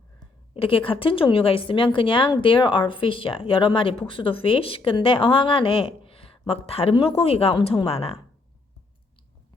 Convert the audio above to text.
이렇게 같은 종류가 있으면 그냥 there are fish야. 여러 마리 복수도 fish. 근데 어항 안에 막 다른 물고기가 엄청 많아.